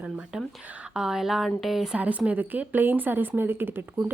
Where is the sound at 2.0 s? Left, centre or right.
Right.